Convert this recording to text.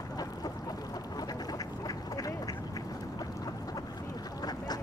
It is. See, it's all.